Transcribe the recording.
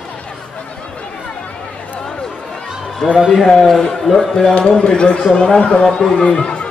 Väga tihe lõpp ja numbrid võiks olla nähtavad kõigil.